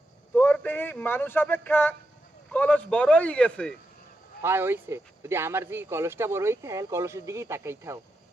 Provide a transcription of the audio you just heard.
তোর দেহি মানুষ অপেক্ষা কলস বড়ই গেছে। হয় হইছে, যদি আমার যে কলসটা বড় হইছে, হ্যাঁ কলসের দিকেই তাকাই থাও।